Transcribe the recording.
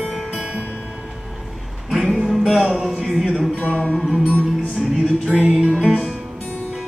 Ring the bells, you hear them from the city that dreams.